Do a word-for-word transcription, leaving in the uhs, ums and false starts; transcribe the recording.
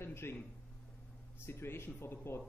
Challenging situation for the court.